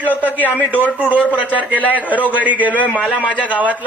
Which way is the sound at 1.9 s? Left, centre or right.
Right.